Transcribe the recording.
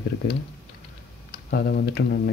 இருக்குது. அதை வந்துட்டு நான்.